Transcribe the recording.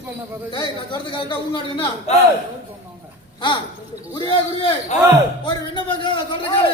டேய், நான் சொல்றது கரெக்டா ஊங்காடுனா? குருவே குருவே, ஒரு விண்ணப்பம் சொல்றேன்.